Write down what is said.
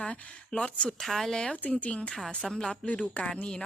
ล็อตสุดท้ายแล้วจริง ๆ ค่ะสำหรับฤดูกาลนี้เนาะ